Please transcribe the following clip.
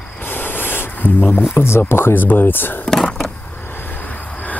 Не могу от запаха избавиться.